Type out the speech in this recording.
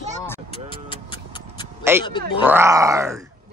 Hey, rawr.